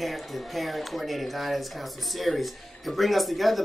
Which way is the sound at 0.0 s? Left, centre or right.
Centre.